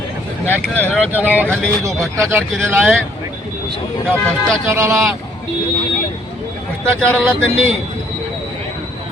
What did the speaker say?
National हेराल्डच्या नावाखाली जो भ्रष्टाचार केलेला आहे, त्या भ्रष्टाचाराला त्यांनी.